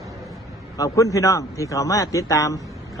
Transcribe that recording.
ขอบคุณพี่น้องที่เข้ามาติดตาม